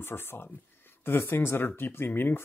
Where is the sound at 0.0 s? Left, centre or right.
Left.